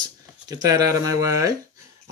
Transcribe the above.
Get that out of my way.